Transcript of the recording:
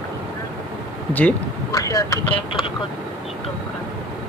জি। বসে আছি, time pass করার দরকার।